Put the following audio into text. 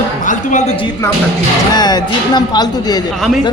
ফালতু ফালতু জিৎ নামটা দিয়েছে। হ্যাঁ, জিৎ নাম ফালতু দিয়েছে। আমি।